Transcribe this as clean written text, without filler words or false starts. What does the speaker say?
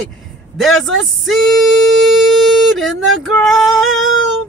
There's a seed in the ground.